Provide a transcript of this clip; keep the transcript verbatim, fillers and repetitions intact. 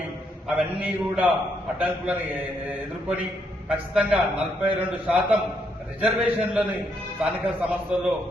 అవన్నీ కూడా అడ్డంకులను ఎ- ఎదుర్కొని ఖచ్చితంగా నలభై రెండు శాతం రిజర్వేషన్లని స్థానిక సంస్థల్లో.